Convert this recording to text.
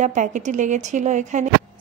প্যাকেটই লেগেছিল এখানে।